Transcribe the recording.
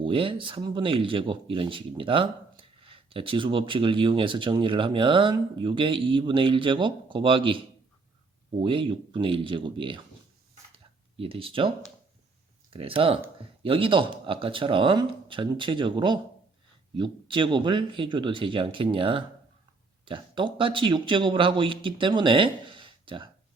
5의 3분의 1제곱 이런 식입니다. 자, 지수 법칙을 이용해서 정리를 하면 6의 2분의 1제곱 곱하기 5의 6분의 1제곱이에요. 자, 이해되시죠? 그래서 여기도 아까처럼 전체적으로 6제곱을 해줘도 되지 않겠냐. 자, 똑같이 6제곱을 하고 있기 때문에 자,